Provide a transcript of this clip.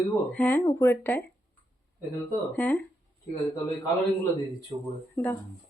হ্যাঁ, উপরেরটায়। এখানে তো? হ্যাঁ। ঠিক আছে, তাহলে এই কালারিং গুলো দিয়ে দিচ্ছি উপরে। দাও।